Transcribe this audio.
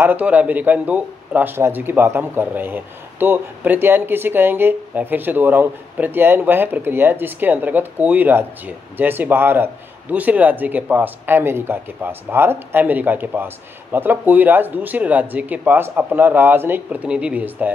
भारत और अमेरिका, इन दो राष्ट्र राज्यों की बात हम कर रहे हैं। तो प्रत्यायन किसे कहेंगे? मैं फिर से दोहराऊं, प्रत्यायन वह प्रक्रिया है जिसके अंतर्गत कोई राज्य, जैसे भारत दूसरे राज्य के पास, अमेरिका के पास, भारत अमेरिका के पास, मतलब कोई राज्य दूसरे राज्य के पास अपना राजनयिक प्रतिनिधि भेजता है।